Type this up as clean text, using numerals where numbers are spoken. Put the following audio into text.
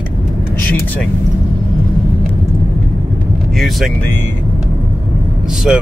Cheating. Using the